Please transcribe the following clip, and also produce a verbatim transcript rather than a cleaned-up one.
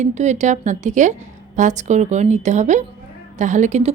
কিন্তু এটা আপনার থেকে ভাঁজ করে করে নিতে হবে, তাহলে কিন্তু।